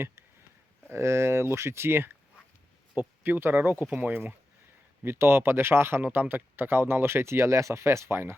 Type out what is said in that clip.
Лошиці по 1,5 року, по-моєму. Від того падишаха, ну там така одна лошиця є леса, фест файна.